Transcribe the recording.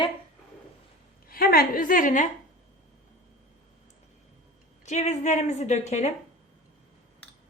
Hemen üzerine cevizlerimizi dökelim.